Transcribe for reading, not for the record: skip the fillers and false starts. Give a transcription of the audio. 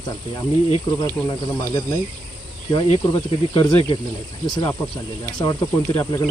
चालते. आम्ही एक रुपया कोणाकडं मागत नाही किंवा एक रुपयाचं कधी कर्जही घेतलं नाही. हे सगळं आपोआप चाललेलं आहे. असं वाटतं कोणतरी आपल्याकडनं.